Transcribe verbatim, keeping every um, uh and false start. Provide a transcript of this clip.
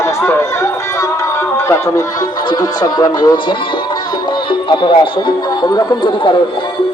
সমস্ত প্রাথমিক চিকিৎসকগণ রয়েছেন, আপনারা আসুন। কোনোরকম যদি কারোর।